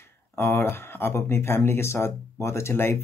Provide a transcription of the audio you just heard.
और आप अपनी फैमिली के साथ बहुत अच्छे लाइफ।